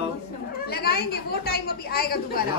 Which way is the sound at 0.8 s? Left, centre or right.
Left.